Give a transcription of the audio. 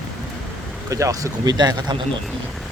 ก็จะออกสุขุมวิทได้เขาทำถนน